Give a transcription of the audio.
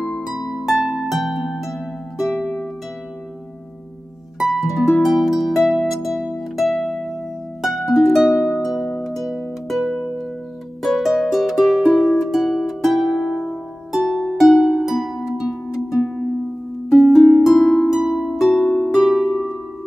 (no speech)